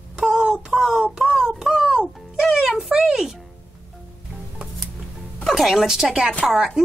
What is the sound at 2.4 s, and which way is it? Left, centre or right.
Speech, centre.